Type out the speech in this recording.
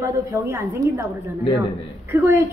봐도 병이 안 생긴다고 그러잖아요. 네네네. 그거에.